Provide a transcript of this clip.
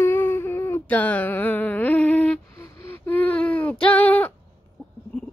Dun, dun.